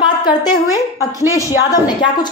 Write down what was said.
बात करते हुए अखिलेश यादव ने क्या कुछ।